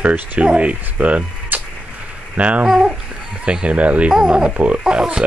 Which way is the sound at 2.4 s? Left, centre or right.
Right.